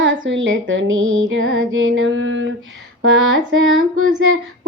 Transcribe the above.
కాసులతో నీరాజనం. పాశాంకుశ.